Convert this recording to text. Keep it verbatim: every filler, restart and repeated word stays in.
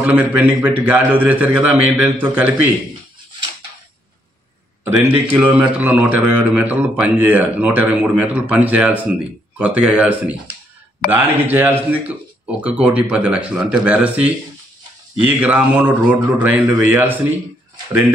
మీరు పెండింగ్ పెట్టి గాలి వదిలేశారు కదా, మెయింటెనెన్స్తో కలిపి రెండు కిలోమీటర్లు నూట ఇరవై ఏడు మీటర్లు పని చేయాలి, నూట ఇరవై మూడు మీటర్లు పని చేయాల్సింది, కొత్తగా వేయాల్సింది. దానికి చేయాల్సింది ఒక కోటి పది లక్షలు. అంటే వెరసి ఈ గ్రామంలో రోడ్లు డ్రైన్లు వేయాల్సినవి రెండు.